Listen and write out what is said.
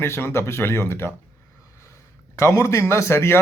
தப்பிச்சு வெளியே வந்துட்டான். கமருதீன் தான் சரியான.